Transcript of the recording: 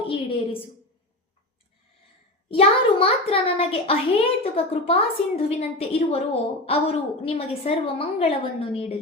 ಈಡೇರಿಸು. ಯಾರು ಮಾತ್ರ ನನಗೆ ಅಹೇತುಕ ಕೃಪಾಸಿಂಧುವಿನಂತೆ ಇರುವರೋ ಅವರು ನಿಮಗೆ ಸರ್ವ ಮಂಗಳವನ್ನು ನೀಡಲಿ.